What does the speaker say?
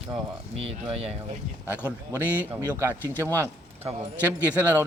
ก็มีตัวใหญ่ครับผม หลายคนวันนี้ ครับผม มีโอกาสชิงแชมป์ว่าง ครับผม แชมป์กี่เส้นแล้วเรา